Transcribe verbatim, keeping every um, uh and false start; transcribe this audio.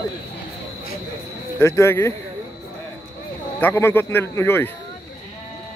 Esse dois aqui. Tá comendo quanto nele no dois?